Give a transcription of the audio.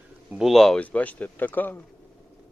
Була ось, бачите, така.